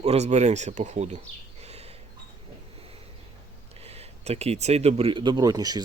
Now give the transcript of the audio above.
Розберемося по ходу. Такий, цей добротніший.